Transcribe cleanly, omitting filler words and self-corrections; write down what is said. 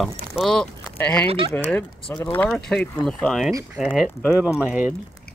Oh, a handy burb. So I've got a lorikeet on the phone, a burb on my head.